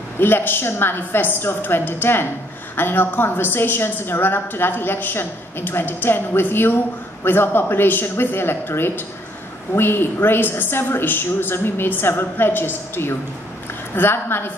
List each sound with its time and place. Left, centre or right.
0.2 s a woman's voice: left